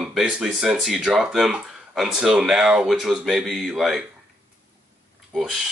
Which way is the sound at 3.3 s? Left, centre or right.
Centre.